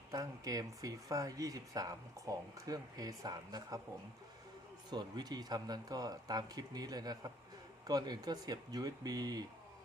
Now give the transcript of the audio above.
ตั้งเกม FIFA 23 ของเครื่อง Play 3 นะครับผม ส่วนวิธีทำนั้นก็ตามคลิปนี้เลยนะครับ ก่อนอื่นก็เสียบ USB